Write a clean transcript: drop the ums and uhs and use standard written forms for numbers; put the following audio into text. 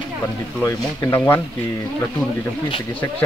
Ban deploy mo, kin dang wan ki platoon ki jong ki sa ki section.